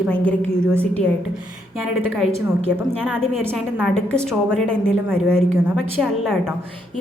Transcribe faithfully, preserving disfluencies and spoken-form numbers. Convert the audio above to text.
ഭയങ്കര ക്യൂരിയോസിറ്റി ആയിട്ട് ഞാനെടുത്ത് കഴിച്ച് നോക്കിയപ്പം ഞാൻ ആദ്യം വിചാരിച്ചു അതിന്റെ നടുക്ക് സ്ട്രോബെറിയുടെ എന്തെങ്കിലും വരുമായിരിക്കുമെന്ന്. പക്ഷേ അല്ല കേട്ടോ. ഈ.